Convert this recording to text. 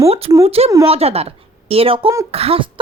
মুচমুচে মজাদার এরকম খাস্তা।